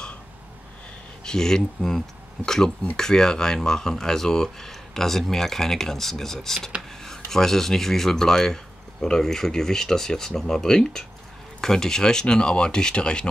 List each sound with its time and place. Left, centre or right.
1.2 s speech: centre